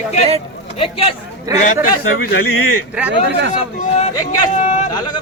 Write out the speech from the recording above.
73 26 झाली ही. 71. झालं का?